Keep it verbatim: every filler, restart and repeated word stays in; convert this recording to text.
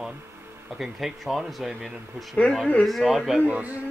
I can keep trying to zoom in and pushing him over the side, but